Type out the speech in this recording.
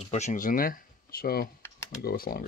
Bushings in there, so I'll go with longer.